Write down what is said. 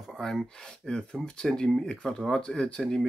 Auf einem 5 Quadratzentimeter.